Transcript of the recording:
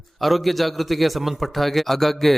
ಆರೋಗ್ಯ ಜಾಗೃತಿಗೆ ಸಂಬಂಧಪಟ್ಟ ಹಾಗೆ ಆಗಾಗ್ಗೆ.